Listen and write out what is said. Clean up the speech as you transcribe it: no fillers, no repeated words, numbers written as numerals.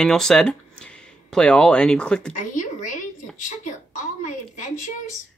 Daniel said. Play all, and you click the... Are you ready to check out all my adventures?